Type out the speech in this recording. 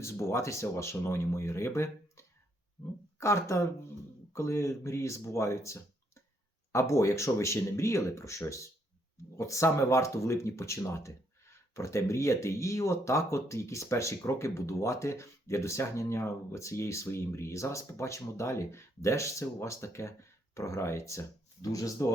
Збуватися у вас, шановні мої риби. Ну, карта, коли мрії збуваються. Або якщо ви ще не мріяли про щось, от саме варто в липні починати. Проте мріяти і отак от якісь перші кроки будувати для досягнення цієї своєї мрії. Зараз побачимо далі, де ж це у вас таке програється. Дуже здорово.